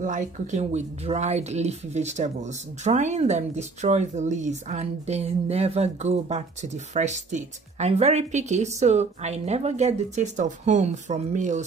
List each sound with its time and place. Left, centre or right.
0.0 s speech: right